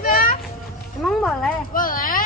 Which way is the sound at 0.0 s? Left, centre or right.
Left.